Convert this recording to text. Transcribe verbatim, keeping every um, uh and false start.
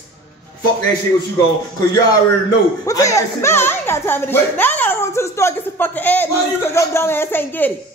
Fuck that shit what you gon' cause y'all already know. What the hell? Man, I ain't got time for this shit. Now I gotta run to the store and get some fucking ad news because your dumb ass ain't get it.